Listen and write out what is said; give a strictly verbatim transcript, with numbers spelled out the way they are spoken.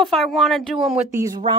If I wanna do them with these round